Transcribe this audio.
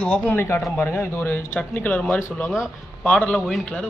இது ஓப்பன் பண்ணி காட்டுறேன் பாருங்க. இது ஒரு சட்னி கலர் மாதிரி சொல்லுவாங்க. பார்டரில் ஒயின் கலர்.